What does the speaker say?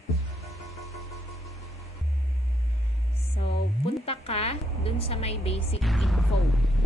So, punta ka dun sa may basic info.